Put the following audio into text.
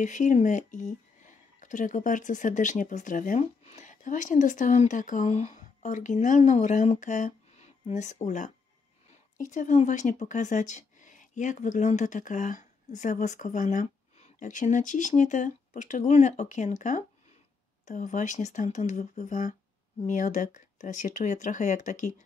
Filmy i którego bardzo serdecznie pozdrawiam, to właśnie dostałam taką oryginalną ramkę z ula. I chcę Wam właśnie pokazać, jak wygląda taka zawoskowana. Jak się naciśnie te poszczególne okienka, to właśnie stamtąd wypływa miodek. Teraz się czuję trochę jak taki